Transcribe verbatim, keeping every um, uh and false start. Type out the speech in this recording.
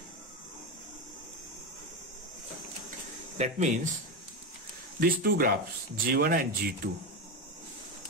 That means these two graphs G one and G two.